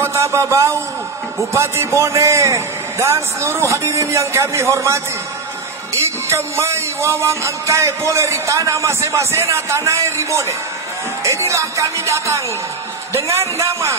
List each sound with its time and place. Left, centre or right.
0.0 s speech: right
1.5 s music: right